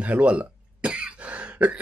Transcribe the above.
太乱了。